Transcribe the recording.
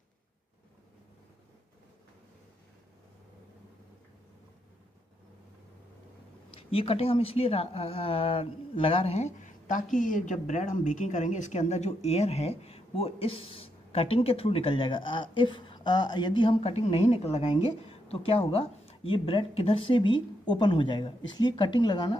ये कटिंग हम इसलिए लगा रहे हैं ताकि ये जब ब्रेड हम बेकिंग करेंगे इसके अंदर जो एयर है वो इस कटिंग के थ्रू निकल जाएगा। यदि हम कटिंग नहीं लगाएंगे तो क्या होगा, ये ब्रेड किधर से भी ओपन हो जाएगा, इसलिए कटिंग लगाना।